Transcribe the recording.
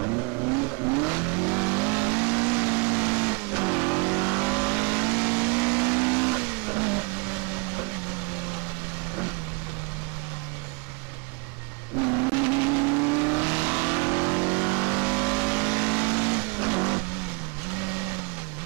(no speech)